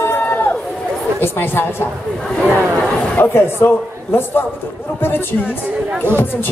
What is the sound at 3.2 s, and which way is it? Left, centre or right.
A man's voice, left.